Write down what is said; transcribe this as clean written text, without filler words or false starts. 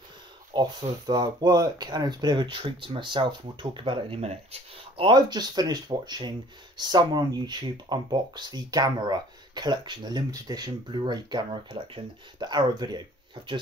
off of work, and it's a bit of a treat to myself, and we'll talk about it in a minute. I've just finished watching someone on YouTube unbox the Gamera collection, the limited edition Blu-ray Gamera collection that Arrow Video have just